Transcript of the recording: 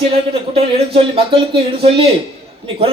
நடக்கின்ற குற்றங்கள் எடுத்து சொல்லி மக்களுக்கு எடுத்து சொல்லி நீ குரல்.